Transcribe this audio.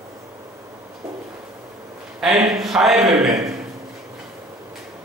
and higher wavelength.